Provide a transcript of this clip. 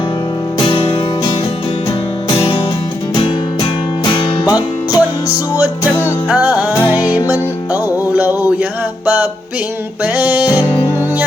บักคนสัวจังอายมันเอาเหล้ายาปะปิ้งเป็นย